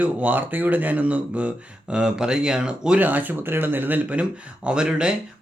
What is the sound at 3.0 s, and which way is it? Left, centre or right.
Speech, right.